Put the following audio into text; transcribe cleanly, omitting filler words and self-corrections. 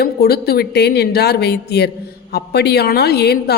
கொடுத்து விட்டேன் என்றார் வைத்தியர். அப்படியானால் ஏன்?